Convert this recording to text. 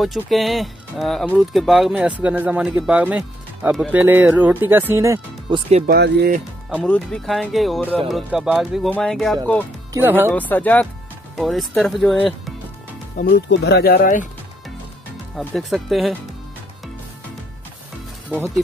हो चुके हैं अमरूद के बाग में, असगर निज़ामानी के बाग में। अब पहले रोटी का सीन है, उसके बाद ये अमरूद भी खाएंगे और अमरूद का बाग भी घुमाएंगे आपको। दोस्त सजाद, और इस तरफ जो है अमरूद को भरा जा रहा है, आप देख सकते हैं। बहुत ही।